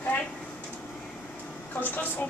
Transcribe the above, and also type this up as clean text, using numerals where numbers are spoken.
Okay? Coach Cliff's gonna